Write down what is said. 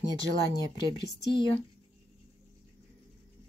Нет желания приобрести ее.